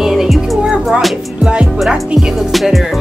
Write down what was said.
And you can wear a bra if you like, but I think it looks better.